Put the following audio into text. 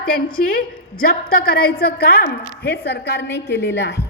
त्यांची जप्त करायचं काम हे सरकारने केलेलं आहे.